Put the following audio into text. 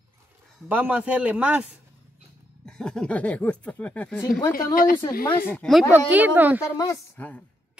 Vamos a hacerle más. No le gusta. 50 no, dices más. Muy poquito. Vaya, le vamos a aumentar más.